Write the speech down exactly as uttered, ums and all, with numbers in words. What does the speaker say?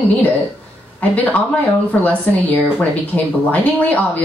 Need it. I'd been on my own for less than a year when it became blindingly obvious.